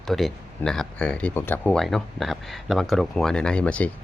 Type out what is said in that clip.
ตัวเด่นนะครับที่ผมจับคู่ไว้เนาะนะครับระวังกระดกหัวเนี่ยนะสมาชิก